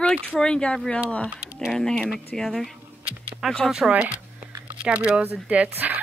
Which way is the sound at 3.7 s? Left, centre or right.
Centre.